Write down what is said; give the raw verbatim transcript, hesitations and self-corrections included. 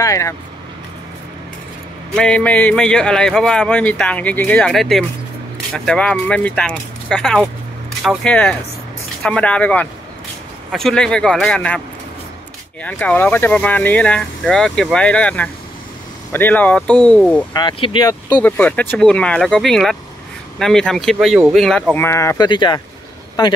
ได้นะครับ ไม่ไม่ไม่เยอะอะไรเพราะว่าไม่มีตังค์จริงๆก็อยากได้เต็ม นะแต่ว่าไม่มีตังค์ก็เอาเอาแค่ ธรรมดาไปก่อน เอาชุดเล็กไปก่อนแล้วกันนะครับ อันเก่าเราก็จะประมาณนี้นะเดี๋ยวเก็บไว้แล้วกันนะ วันนี้เราเอาตู้คลิปเดียวตู้ไปเปิดเพชรบูรณ์มาแล้วก็วิ่งลัด นะมีทำคลิปไว้อยู่วิ่งลัดออกมาเพื่อที่จะ ตั้งใจ